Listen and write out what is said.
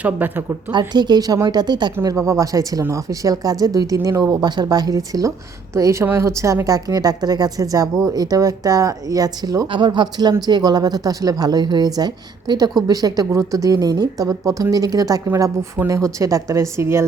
সব ব্যথা করতো। আর ঠিক এই সময়টাতেই তাকরিমের বাবা বাসায় ছিল না, অফিসিয়াল কাজে 2-3 দিন ও বাসার বাহিরে ছিল। তো এই সময় হচ্ছে আমি কাকিনে ডাক্তারের কাছে যাব, এটাও একটা ইয়া ছিল। আবার ভাবছিলাম যে গলা ব্যথা তো আসলে ভালোই হয়ে যায়, তো এটা খুব বেশি একটা গুরুত্ব দিয়ে নিইনি। তবে প্রথম দিনই কিন্তু তাকরিমের আব্বু ফোনে হচ্ছে ডাক্তারের সিরিয়াল।